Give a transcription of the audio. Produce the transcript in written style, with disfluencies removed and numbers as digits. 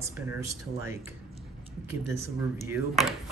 Spinners to like give this a review, but